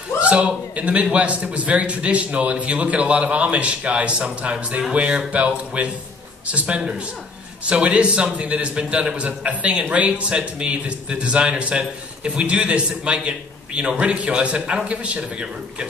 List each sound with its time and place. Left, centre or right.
0.2 s a man's voice: centre